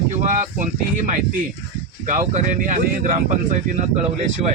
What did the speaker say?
किंवा कोणतीही माहिती गावकऱ्यांनी आणि ग्रामपंचायतीनं कळवल्याशिवाय.